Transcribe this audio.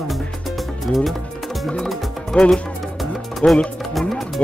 Doğru. Olur. Olur.